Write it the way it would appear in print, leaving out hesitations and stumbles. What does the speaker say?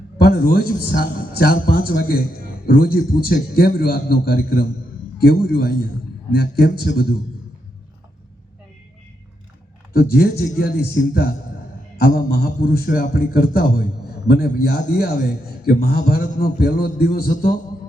પણ રોજ 4-5 વાગે રોજ પૂછે, કેમ રહ્યો આજનો કાર્યક્રમ, કેવું રહ્યું અહીંયા ને આ કેમ છે બધું? તો જે જગ્યાની ચિંતા આવા મહાપુરુષો આપણી કરતા હોય, મને યાદ એ આવે કે મહાભારતનો પહેલો જ દિવસ હતો.